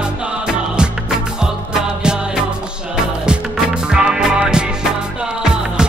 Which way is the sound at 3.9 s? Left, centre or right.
Centre.